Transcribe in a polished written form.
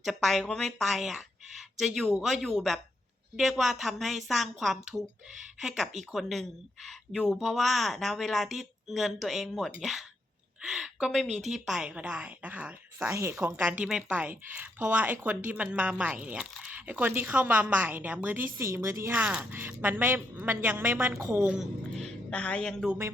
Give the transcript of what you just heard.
จะไปก็ไม่ไปอะ จะอยู่ก็อยู่แบบเรียกว่าทำให้สร้างความทุกข์ให้กับอีกคนหนึ่ง อยู่เพราะว่านะเวลาที่เงินตัวเองหมดเนี่ย ก็ไม่มีที่ไปก็ได้นะคะ สาเหตุของการที่ไม่ไป เพราะว่าไอ้คนที่มันมาใหม่เนี่ย ไอ้คนที่เข้ามาใหม่เนี่ย มือที่4มือที่5มันยังไม่มั่นคง นะคะ ยังดูไม่